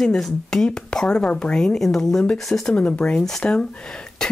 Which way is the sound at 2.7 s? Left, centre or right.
Left.